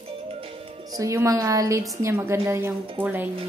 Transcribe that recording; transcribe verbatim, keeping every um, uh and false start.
So, yung mga leaves niya, maganda yung kulay niya.